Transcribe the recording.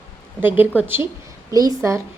దగ్గరికి వచ్చి, please sir.